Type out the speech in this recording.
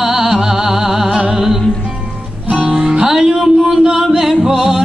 Hay un mundo mejor.